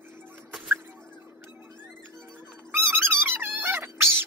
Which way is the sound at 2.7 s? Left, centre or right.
Right.